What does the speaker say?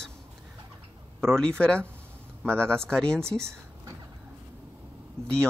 Prolifera madagascariensis.